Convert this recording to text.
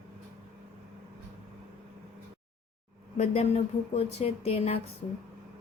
બદામનો ભૂકો છે તે નાખશું.